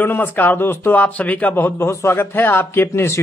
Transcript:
नमस्कार दोस्तों, आप सभी का बहुत बहुत स्वागत है आपके अपने।